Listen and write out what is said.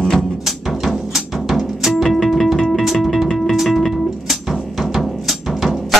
(no speech)